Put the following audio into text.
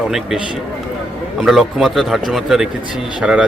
অনেক বেশি। আমরা লক্ষ্যমাত্রা ধার্যমাত্রা রেখেছি সারা।